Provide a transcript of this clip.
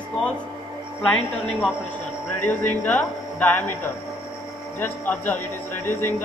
Calls plain turning operation, reducing the diameter. Just observe, it is reducing.